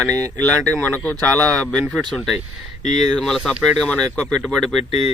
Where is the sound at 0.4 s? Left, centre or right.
Centre.